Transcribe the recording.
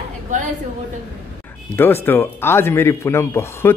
एक बड़े से होटल में। दोस्तों आज मेरी पूनम बहुत।